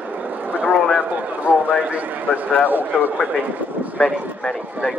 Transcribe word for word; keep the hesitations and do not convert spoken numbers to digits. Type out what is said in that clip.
With the Royal Air Force and the Royal Navy, but uh, also equipping many, many naval.